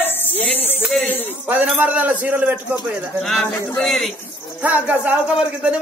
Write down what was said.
వదిన మరదల చీరలు పెట్టుకోపోయేదా? సావుక వరకు.